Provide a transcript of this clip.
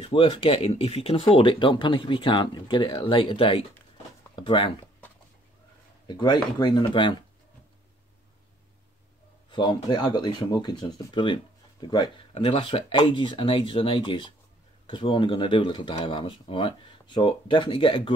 It's worth getting, if you can afford it. Don't panic if you can't. You'll get it at a later date. A brown. A grey, a green and a brown. I got these from Wilkinson's. They're brilliant. They're great. And they last for ages and ages and ages. Because we're only going to do little dioramas. Alright. So definitely get a